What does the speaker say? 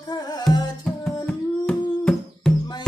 ถ้าฉัน ไม่